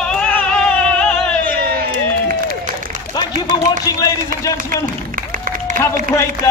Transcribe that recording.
Thank you for watching, ladies and gentlemen. Have a great day.